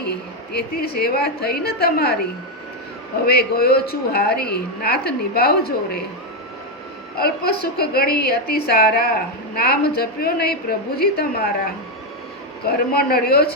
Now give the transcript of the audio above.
તેથી સેવા થઈ ન તમારી. હવે ગયો છું હારી, નાથ નિભાવજો રે. અલ્પ સુખ ગણી અતિ સારા, નામ જપ્યો નહીં પ્રભુજી તમારા. કર્મ નડ્યો.